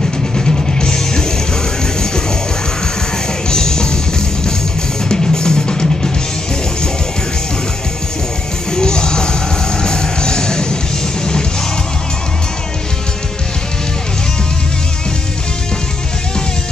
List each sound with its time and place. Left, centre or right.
0.5 s music: centre
3.4 s music: centre
5.1 s music: centre
8.7 s music: centre